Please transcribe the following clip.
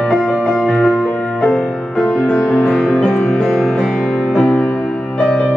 (no speech)